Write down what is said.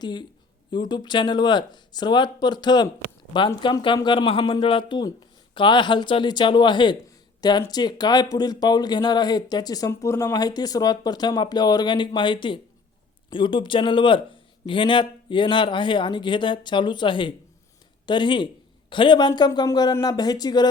YouTube चॅनलवर सर्वात प्रथम बांधकाम कामगार महामंडळातून काय हालचाली चालू आहेत, त्यांचे काय पुढील पाऊल घेणार आहेत, त्याची संपूर्ण माहिती सर्वात प्रथम आपल्या ऑर्गॅनिक माहिती यूट्यूब चॅनलवर घेण्यात येणार आहे आणि घेण्यात चालूच आहे. तरीही खरे बांधकाम कामगारांना भ्यायची गरज.